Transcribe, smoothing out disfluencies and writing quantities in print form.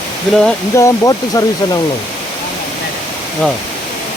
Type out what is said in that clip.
இதில் தான் இந்த போட்டு சர்வீஸ் எல்லாம் உள்ளது. ஆ.